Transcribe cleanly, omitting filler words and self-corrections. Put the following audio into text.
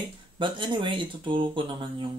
But anyway, ituturo ko naman yung